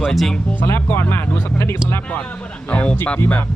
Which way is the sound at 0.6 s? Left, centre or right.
Left.